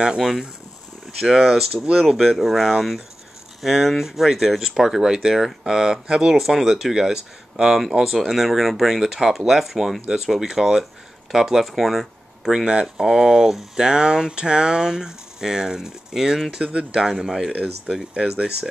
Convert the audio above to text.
That one just a little bit around, and right there, just park it right there. Have a little fun with it too, guys. Also, and then we're going to bring the top left one, that's what we call it, top left corner, bring that all downtown and into the dynamite, as they say.